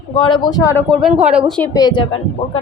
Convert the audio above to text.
ঘরে বসে অর্ডার করবেন, ঘরে বসেই পেয়ে যাবেন বোরকা।